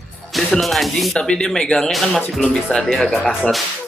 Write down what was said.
Dia seneng anjing, tapi dia megangnya kan masih belum bisa, dia agak kasar.